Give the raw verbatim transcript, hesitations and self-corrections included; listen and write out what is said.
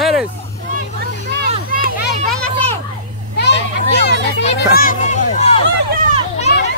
Mujeres.